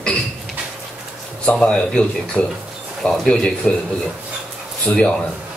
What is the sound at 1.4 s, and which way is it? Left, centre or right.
Speech, left.